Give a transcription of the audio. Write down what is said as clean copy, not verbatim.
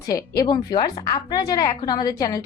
এবং ভিউয়ার্স, আপনারা যারা এখন আমাদের চ্যানেলটি